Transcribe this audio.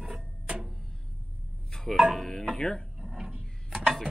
Put it in here. Stick